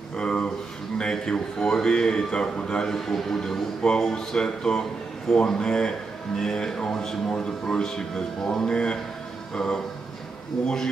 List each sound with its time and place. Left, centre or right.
0.2 s speech: centre